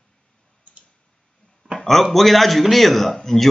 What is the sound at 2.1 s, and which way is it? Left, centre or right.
A man's voice, centre.